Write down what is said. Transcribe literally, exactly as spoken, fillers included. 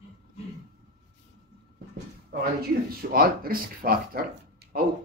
طبعا يجي لك السؤال risk factor أو.